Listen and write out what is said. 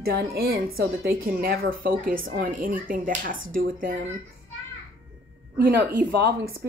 Done in so that they can never focus on anything that has to do with them, evolving.